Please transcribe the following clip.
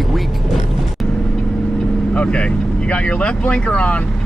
Week. Okay, you got your left blinker on.